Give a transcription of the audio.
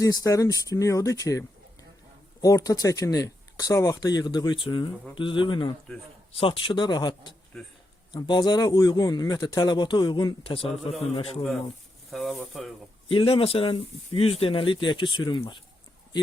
Cinslərin üstünlüyü odur ki, orta çəkini qısa vaxtda yığdığı üçün, düzdür Binan? Düzdür. Satışı da rahatdır. Düz. Yəni, bazara uyğun, ümumiyyətlə tələbata uyğun təsərrüfatla məşğul olmalı. Tələbata uyğun. İldə məsələn 100 dənəlik deyək ki, sürüm var.